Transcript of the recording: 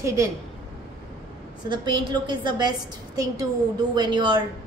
Hidden. So the paint look is the best thing to do when you are